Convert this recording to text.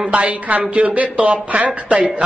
ដៃខំជើងគេតបផាំងខ្ទេច។